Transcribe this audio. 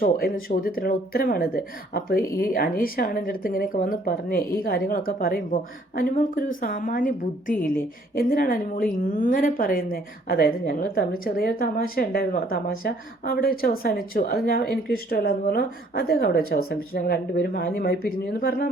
എന്ന ചോദ്യത്തിനുള്ള ഉത്തരമാണിത്. അപ്പോൾ ഈ അനീഷാണ് എന്റെ അടുത്ത് ഇങ്ങനെയൊക്കെ വന്ന് പറഞ്ഞ് ഈ കാര്യങ്ങളൊക്കെ പറയുമ്പോൾ അനുമോൾക്കൊരു സാമാന്യ ബുദ്ധിയില്ലേ? എന്തിനാണ് അനുമോൾ ഇങ്ങനെ പറയുന്നത്? അതായത് ഞങ്ങൾ തമ്മിൽ ചെറിയൊരു തമാശ ഉണ്ടായിരുന്നു, ആ തമാശ അവിടെ വെച്ച് അവസാനിച്ചു. അത് എനിക്കിഷ്ടമല്ല എന്ന് പറഞ്ഞു, അദ്ദേഹം അവിടെ വെച്ച് അവസാനിപ്പിച്ചു. ഞങ്ങൾ രണ്ടുപേരും മാന്യമായി പിരിഞ്ഞു എന്ന് പറഞ്ഞാൽ.